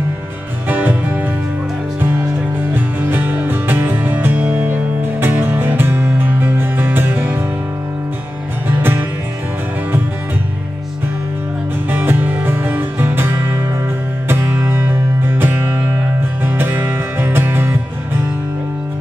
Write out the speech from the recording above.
(no speech)